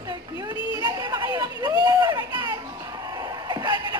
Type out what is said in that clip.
Mr. Cutie. Ready ba kayo makita sila, Dabarkads? Excited.